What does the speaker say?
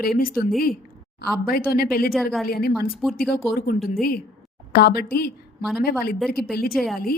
ప్రేమిస్తుంది. ఆ అబ్బాయితోనే పెళ్లి జరగాలి అని మనస్ఫూర్తిగా కోరుకుంటుంది. కాబట్టి మనమే వాళ్ళిద్దరికి పెళ్లి చేయాలి.